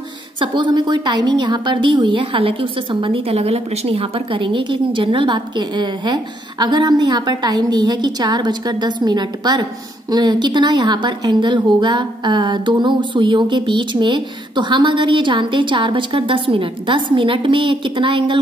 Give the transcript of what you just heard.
Suppose हमें कोई timing यहाँ पर दी हुई है, हालांकि उससे संबंधित अलग अलग प्रश्न यहाँ पर करेंगे, लेकिन जनरल बात है, अगर हमने यहाँ पर टाइम दी है कि 4:10 पर कितना यहाँ पर एंगल होगा दोनों सुइयों के बीच में, तो हम अगर ये जानते हैं 4:10, 10 मिनट में कितना एंगल।